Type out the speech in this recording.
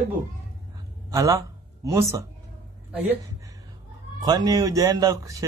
Ala, Musa, Aye. Kwani hujaenda?